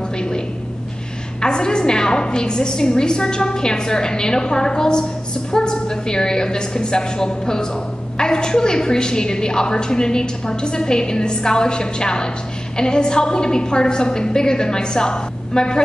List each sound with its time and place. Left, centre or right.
1.4 s a woman's voice: left